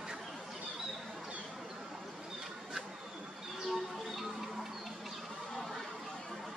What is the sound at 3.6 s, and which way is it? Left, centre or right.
Music, centre.